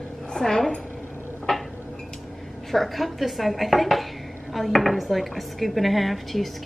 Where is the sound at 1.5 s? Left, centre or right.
Centre.